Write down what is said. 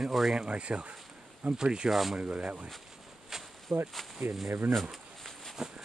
Orient myself. I'm pretty sure I'm going to go that way. But you never know.